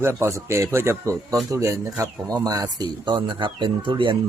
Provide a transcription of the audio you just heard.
พื่อนปอสเกเพื่อจะปลูกต้นทุเรียนนะครับ ผมเอามา4ต้นนะครับ เป็นทุเรียน